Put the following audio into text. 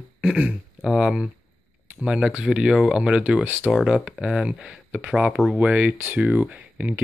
My next video, I'm going to do a startup and the proper way to engage.